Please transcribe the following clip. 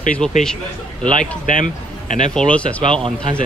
Facebook page, like them, and then follow us as well on Thanz